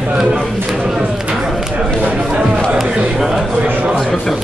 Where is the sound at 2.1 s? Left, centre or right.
Right.